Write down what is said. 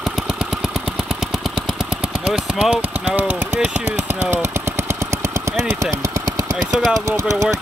No smoke, no issues, no anything. I still got a little bit of work.